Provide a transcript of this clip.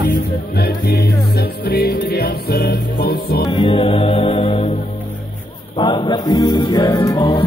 Leti se strinja vse povsod. Pa da pijemo.